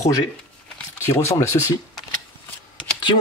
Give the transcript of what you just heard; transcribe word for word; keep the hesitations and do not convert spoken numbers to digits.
Projets qui ressemblent à ceci, qui ont